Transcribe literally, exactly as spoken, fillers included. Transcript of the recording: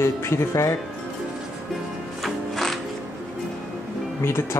Feedback, mid.